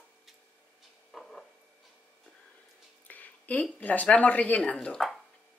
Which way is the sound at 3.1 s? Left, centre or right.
Centre.